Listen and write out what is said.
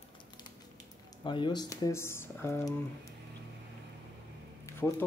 I used this photo.